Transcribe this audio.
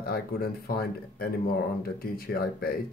I couldn't find anymore on the DJI page.